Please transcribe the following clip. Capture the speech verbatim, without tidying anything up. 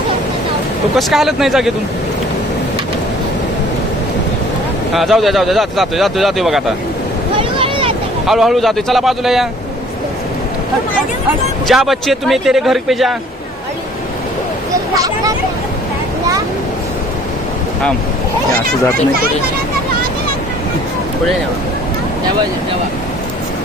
तो कसं काय हलत नाही जागेतून? हा, जाऊ द्या, जाऊ द्या. जातो, जातोय, जातोय, जातोय. बघा आता. हळूहळू जातोय. चला, बाजूला या. जा बच्चे, तुम्ही तेरे घर पे जा. हा, हे असं जात नाही. पुढे न्यावा, न्यावा, न्यावा.